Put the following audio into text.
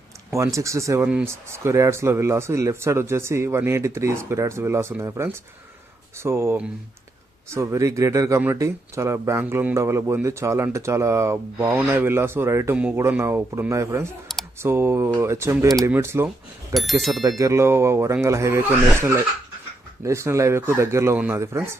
167 square యార్డ్స్లో villas. ఈ left side వచ్చేసి 183 square yards villas ఉన్నాయి friends. So very greater community, చాలా బ్యాంక్ లోన్ కూడా అవైలబుల్ ఉంది. చాలా అంటే చాలా బాగున్నాయి villas. Ready to move కూడా ఇప్పుడు ఉన్నాయి friends. So HMDA లిమిట్స్లో, ఘట్కేసర్ దగ్గరలో, వరంగల్ హైవేకు, నేషనల్ హైవేకు దగ్గరలో ఉన్నది ఫ్రెండ్స్.